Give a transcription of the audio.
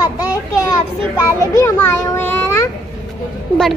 पता है KFC पहले भी हम आए हुए हैं ना।